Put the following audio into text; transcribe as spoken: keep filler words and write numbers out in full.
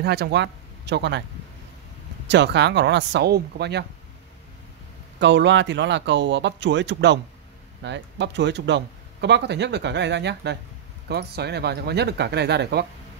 hai trăm oát cho con này. Trở kháng của nó là sáu ohm các bác nhá. Cầu loa thì nó là cầu bắp chuối trục đồng. Đấy, bắp chuối trục đồng. Các bác có thể nhấc được cả cái này ra nhá. Đây, các bác xoáy cái này vào cho các bác nhấc được cả cái này ra để các bác.